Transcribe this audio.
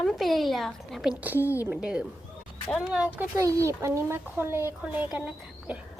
ไม่เป็นไรหรอกนะเป็นขี้เหมือนเดิม แล้วเราก็จะหยิบอันนี้มาโคเลโคเลกันนะครับเดี๋ยว